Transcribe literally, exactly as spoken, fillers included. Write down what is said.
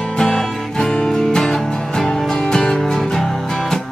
Alegria.